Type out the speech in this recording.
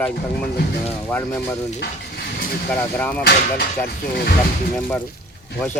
ఇంతకుముందు ward member ఉంది. ఇక్కడ గ్రామ పెద్దలు, church committee member.